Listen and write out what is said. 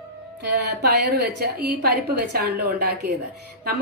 പയർ വെച്ച് ഈ പരിപ്പ് വെച്ചാണല്ലോ ഉണ്ടാക്കിയത്.